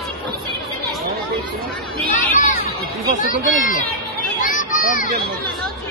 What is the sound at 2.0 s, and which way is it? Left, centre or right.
Speech, left.